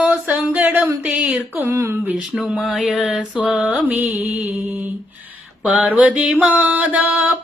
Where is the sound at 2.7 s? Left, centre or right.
Centre.